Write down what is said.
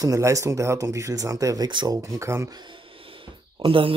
Für eine Leistung der hat und wie viel Sand er wegsaugen kann. Und dann